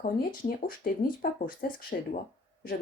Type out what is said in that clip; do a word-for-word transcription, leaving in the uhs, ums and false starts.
Koniecznie usztywnić papużce skrzydło, żeby